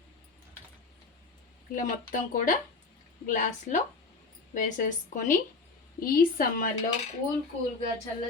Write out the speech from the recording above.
ఇలా మొత్తం కూడా గ్లాస్లో వేసేసుకొని ఈ సమ్మర్లో కూల్ కూల్గా చల్ల.